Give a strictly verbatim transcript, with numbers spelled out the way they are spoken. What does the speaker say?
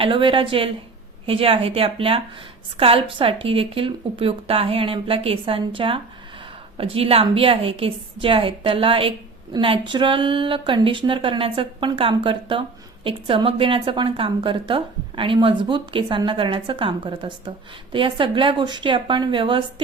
Aloe vera gel हे जे आहे ते आपल्या स्काल्पसाठी देखील उपयुक्त आहे आणि आपल्या केसांच्या जी लांबी आहे, केस जे आहेत त्याला एक नॅचरल कंडिशनर करण्याचं पण काम करतं, एक चमक देण्याचं पण काम करतं आणि मजबूत केसांना करण्याचं काम करत असतं. तर या सगळ्या गोष्टी आपण व्यवस्थित.